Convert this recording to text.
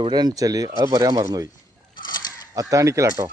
എവിടെയാണെന്ന് വെച്ചാൽ അത് പറയാൻ മറന്നുപോയി, അത്താണിക്കലാട്ടോ.